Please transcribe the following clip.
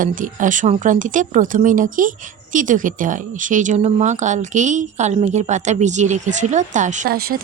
আর সংক্রান্তিতে প্রথমেই নাকি তিতো খেতে হয়, সেই জন্য মা কালকেই কালমেঘের পাতা ভিজিয়ে রেখেছিল। তার সাথে।